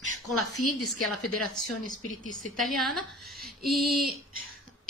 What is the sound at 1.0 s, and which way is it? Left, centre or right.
A woman's voice, centre.